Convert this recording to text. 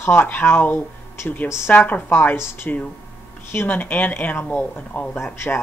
Taught how to give sacrifice to human and animal and all that jazz.